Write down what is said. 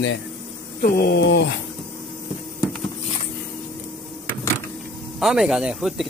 ね。雨がね、降ってき